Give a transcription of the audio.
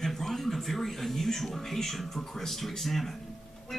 Had brought in a very unusual patient for Chris to examine. We